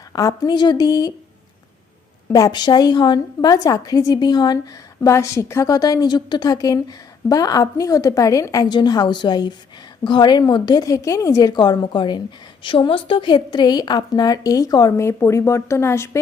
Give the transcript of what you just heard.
আপনি যদি ব্যবসায়ী হন বা চাকরিজীবী হন বা শিক্ষকতায় নিযুক্ত থাকেন বা আপনি হতে পারেন একজন হাউসওয়াইফ, ঘরের মধ্যে থেকে নিজের কর্ম করেন, সমস্ত ক্ষেত্রেই আপনার এই কর্মে পরিবর্তন আসবে।